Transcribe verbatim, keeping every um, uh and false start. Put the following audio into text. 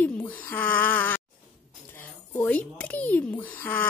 Primo. Ah. Oi, primo. Ah.